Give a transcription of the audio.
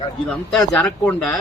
ఇదంతా జరగకుండా.